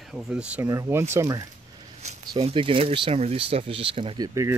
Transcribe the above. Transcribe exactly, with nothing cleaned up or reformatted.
Over the summer, one summer. So I'm thinking every summer this stuff is just gonna get bigger.